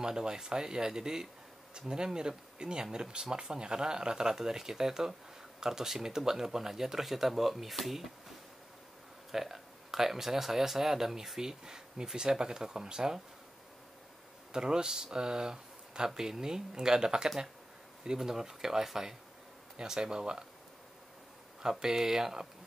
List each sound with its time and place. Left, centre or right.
0.0 s speech: centre
9.3 s speech: centre
14.5 s speech: centre
21.6 s speech: centre